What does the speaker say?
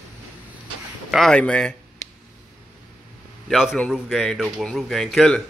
All right, man. You all see them roof gang though, boy. Roof gang killer.